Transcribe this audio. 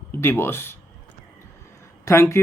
Divas. Thank you.